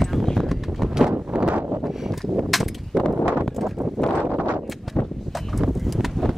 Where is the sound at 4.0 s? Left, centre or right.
Centre.